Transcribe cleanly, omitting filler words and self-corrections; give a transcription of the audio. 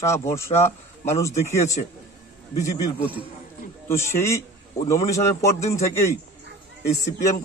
ভরসা মানুষ দেখিয়েছে বিজেপির প্রতি। তো সেই নমিনেশনের পরদিন থেকেই এই সিপিএম।